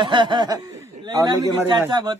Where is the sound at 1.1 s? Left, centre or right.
Right.